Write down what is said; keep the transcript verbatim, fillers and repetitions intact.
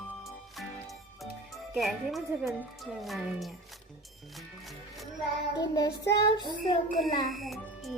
แกะที่มันจะเป็นยังไงเนี่ย Dinosaur chocolat.